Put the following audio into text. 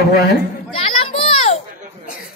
हुआ है।